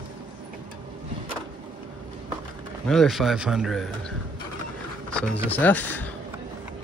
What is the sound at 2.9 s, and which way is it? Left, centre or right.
Speech, centre.